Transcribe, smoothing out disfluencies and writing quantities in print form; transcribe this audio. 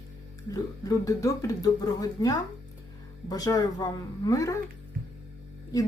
Люди добрі, доброго дня. Бажаю вам миру і